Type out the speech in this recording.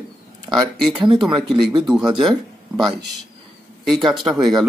আর এখানে তোমরা কি লিখবে 2022। এই কাজটা হয়ে গেল।